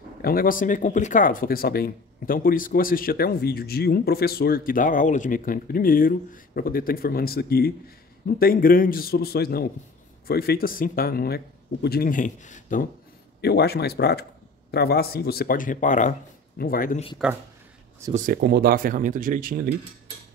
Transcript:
É um negócio meio complicado, se for pensar bem. Então por isso que eu assisti até um vídeo de um professor que dá aula de mecânica primeiro, para poder estar informando isso aqui. Não tem grandes soluções não. Foi feito assim, tá? Não é culpa de ninguém. Então eu acho mais prático travar assim, você pode reparar, não vai danificar. Se você acomodar a ferramenta direitinho ali.